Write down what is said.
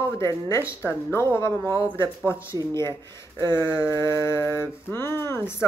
Ovde nešto novo vam ovde počinje. Sa